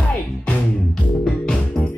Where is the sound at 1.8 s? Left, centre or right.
Centre.